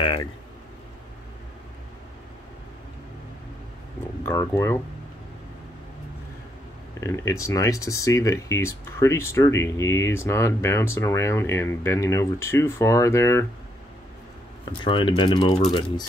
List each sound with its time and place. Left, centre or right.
0.0 s speech: left
4.2 s speech: centre
7.0 s speech: centre
14.9 s speech: left